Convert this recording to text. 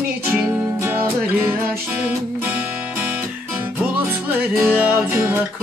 İçin dağları aştım, bulutları avcuna.